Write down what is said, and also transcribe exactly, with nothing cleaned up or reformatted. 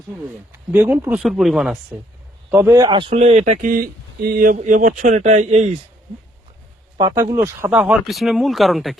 বেগুন প্রচুর পরিমাণ আসছে। তবে আসলে এটা কি এ- এবছর এটা এই পাতাগুলো সাদা হওয়ার পিছনে মূল কারণটা কি?